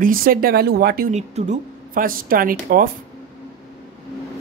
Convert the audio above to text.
Reset the value, what you need to do, first turn it off.